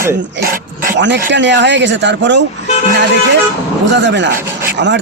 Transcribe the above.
অনেকটা নেওয়া হয়ে গেছে, তারপরেও না দেখে বোঝা যাবে না। আমার।